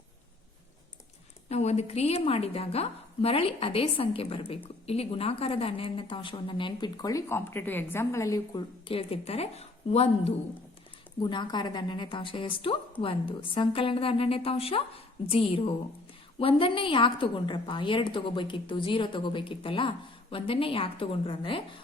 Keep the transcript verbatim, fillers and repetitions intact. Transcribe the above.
ನಾವು ಒಂದು ಕ್ರಿಯೆ ಮಾಡಿದಾಗ ಮರಳಿ ಅದೇ ಸಂಖ್ಯೆ ಬರಬೇಕು. ಇಲ್ಲಿ ಗುಣಾಕಾರದ ಅನನ್ಯತಾಂಶವನ್ನು ನೆನ್ಪಿಟ್ಕೊಳ್ಳಿ, ಕಾಂಪಿಟೇಟಿವ್ ಎಕ್ಸಾಮ್ಗಳಲ್ಲಿ ಕೇಳ್ತಿರ್ತಾರೆ. ಒಂದು ಗುಣಾಕಾರದ ಅನನ್ಯತಾಂಶ ಎಷ್ಟು? ಒಂದು. ಸಂಕಲನದ ಅನನ್ಯತಾಂಶ ಜೀರೋ. ಒಂದನ್ನೇ ಯಾಕೆ ತಗೊಂಡ್ರಪ್ಪ? ಎರಡು ತಗೋಬೇಕಿತ್ತು, ಜೀರೋ ತಗೋಬೇಕಿತ್ತಲ್ಲ. ಒಂದನ್ನೇ ಯಾಕೆ ತಗೊಂಡ್ರು ಅಂದ್ರೆ